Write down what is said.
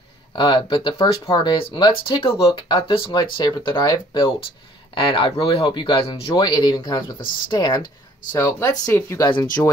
But the first part is, let's take a look at this lightsaber that I have built, and I really hope you guys enjoy. It even comes with a stand, so let's see if you guys enjoy.